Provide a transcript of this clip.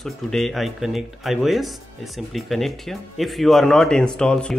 So today I connect iOS. I simply connect here. If you are not installed, you